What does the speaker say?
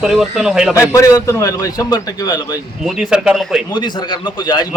परिवर्तन व्हायला पाहिजे. नाही, परिवर्तन व्हायला पाहिजे, 100% व्हायला पाहिजे. मोदी सरकार नकोय. मोदी सरकार नको.